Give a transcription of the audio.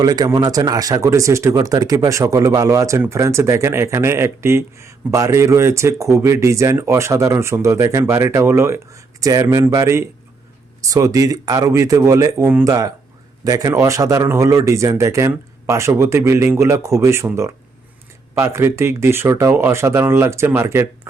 সকলে কেমন আছেন? আশা করি সৃষ্টিকর্তার কৃপা সকলে ভালো আছেন। ফ্রেন্ডস, দেখেন এখানে একটি বাড়ি রয়েছে, খুবই ডিজাইন অসাধারণ সুন্দর। দেখেন বাড়িটা হলো চেয়ারম্যান বাড়ি, সৌদি আরবিতে বলে উমদা। দেখেন অসাধারণ হলো ডিজাইন। দেখেন পার্শ্ববর্তী বিল্ডিংগুলো খুবই সুন্দর, প্রাকৃতিক দৃশ্যটাও অসাধারণ লাগছে। মার্কেট।